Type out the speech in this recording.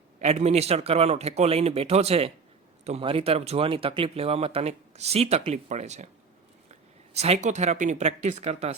Administer કરવાનો ઠેકો લઈને બેઠો છે, તો મારી તરફ જોવાની તકલીફ લેવામાં તને શી તકલીફ પડે છે? સાયકોથેરાપીની પ્રેક્ટિસ કરતા.